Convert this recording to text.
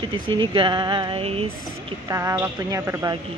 Di sini guys, kita waktunya berbagi.